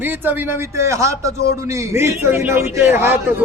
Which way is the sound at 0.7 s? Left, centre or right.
Right.